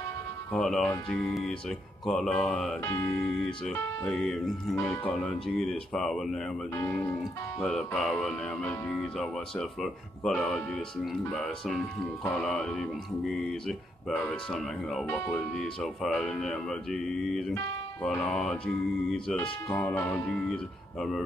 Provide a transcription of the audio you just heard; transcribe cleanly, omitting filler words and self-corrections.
Call on Jesus, call on Jesus, call on Jesus, power name of Jesus, let the power name of Jesus, ourselves, Lord, call on Jesus, by some, call on Jesus, by some, I walk with Jesus, power name of Jesus, call on Jesus, call on Jesus.